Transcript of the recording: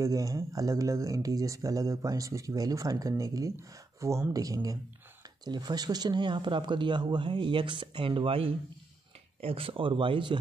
गए हैं अलग अलग इंटीजर्स पे अलग अलग पॉइंट्स पे इसकी वैल्यू फाइंड करने के लिए, वो हम देखेंगे। चलिए फर्स्ट क्वेश्चन है यहाँ पर आपका दिया हुआ है x and Y, x और वाई जो।